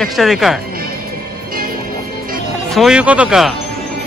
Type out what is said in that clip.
ゃくちゃでかい。そういうことか。